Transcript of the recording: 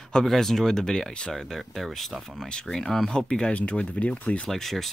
Hope you guys enjoyed the video. Sorry, there was stuff on my screen. Hope you guys enjoyed the video. Please like, share,